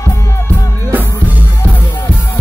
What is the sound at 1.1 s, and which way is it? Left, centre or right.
Music, right.